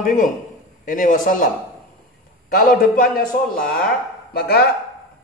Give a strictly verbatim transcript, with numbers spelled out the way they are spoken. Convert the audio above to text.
Bingung. Ini wasallam. Kalau depannya sholat, maka.